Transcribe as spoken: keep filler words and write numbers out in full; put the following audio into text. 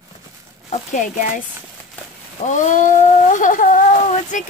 Okay, guys. Oh, what's it